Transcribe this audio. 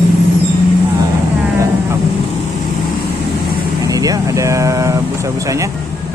Nah, ini dia ada busa-busanya.